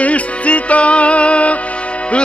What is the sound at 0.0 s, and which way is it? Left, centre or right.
Music, left.